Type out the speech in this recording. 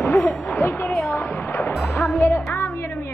浮いてるよ。あ、見える。あ、見える見える。